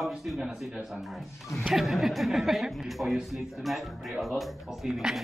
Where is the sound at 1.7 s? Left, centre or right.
Centre.